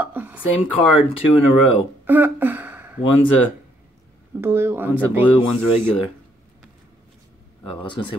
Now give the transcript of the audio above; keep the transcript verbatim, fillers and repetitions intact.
Same card, two in a row. One's a one's Blue, one's, a, a blue, base. One's a regular. Oh, I was gonna say.